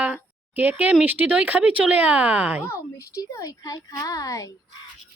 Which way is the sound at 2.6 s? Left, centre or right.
Left.